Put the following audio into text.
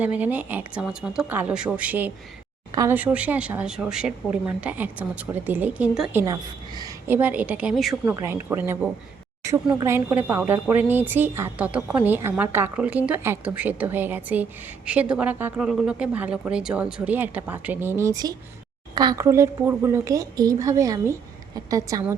এখানে 1 চামচ মতো কালো সর্ষে। কালো সর্ষে আর সাদা সর্ষের পরিমাণটা 1 চামচ করে দিলেই কিন্তু এনাফ। এবার এটাকে আমি শুকনো গ্রাইন্ড করে নেব। শুকনো গ্রাইন্ড করে পাউডার করে নিয়েছি। আর ততক্ষণে আমার কাঁকরোল কিন্তু একদম সেদ্ধ হয়ে গেছে। সেদ্ধ করা কাঁকরোলগুলোকে ভালো করে জল ঝরিয়ে একটা পাত্রে নিয়ে নিয়েছি। কাঁকরোলের পুরগুলোকে এইভাবে আমি একটা চামচ।